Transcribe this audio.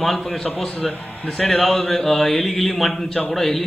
Mall function suppose இந்த side ஏதாவது ஒரு எலி கிளி மாட்டுனுச்சா கூட எலி.